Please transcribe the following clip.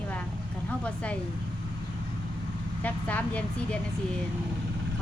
ว่าคันเฮาบ่ใช้จัก3 เดือน4 เดือนจั่งซี้เข